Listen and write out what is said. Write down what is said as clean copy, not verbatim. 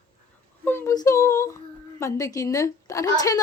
무서워. 만득이는 다른 채널.